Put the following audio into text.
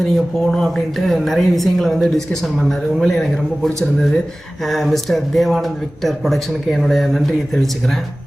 நீங்கள் போகணும் அப்படின்ட்டு நிறைய விஷயங்களை வந்து டிஸ்கஷன் பண்ணார். உண்மையிலே எனக்கு ரொம்ப பிடிச்சிருந்தது. மிஸ்டர் தேவானந்த் விக்டர் ப்ரொடக்ஷனுக்கு என்னுடைய நன்றியை தெரிவிச்சுக்கிறேன்.